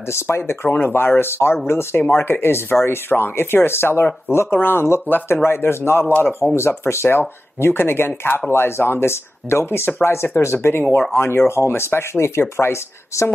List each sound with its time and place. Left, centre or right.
0.3 s speech: left
13.1 s speech: left